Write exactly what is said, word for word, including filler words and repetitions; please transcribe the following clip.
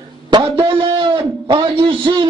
Παντέλεον Αγισίν.